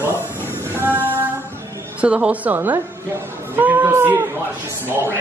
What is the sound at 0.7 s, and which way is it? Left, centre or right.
Female singing, right.